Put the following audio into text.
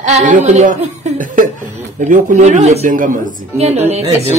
Ebyokunywa ebinywedde nga mazzi. Genda oleete.